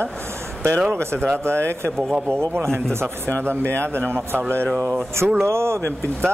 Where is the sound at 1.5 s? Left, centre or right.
Right.